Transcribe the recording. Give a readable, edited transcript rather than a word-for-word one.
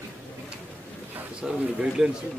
Sir, మీరు guide lines.